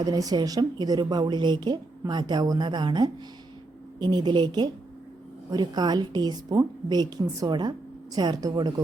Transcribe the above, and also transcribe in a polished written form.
അതിനുശേഷം ഇതൊരു ബൗളിലേക്ക് മാറ്റാവുന്നതാണ്. ഇനി ഇതിലേക്ക് ഒരു 1/4 teaspoon baking soda ചേർത്ത് കൊടുക്കുക.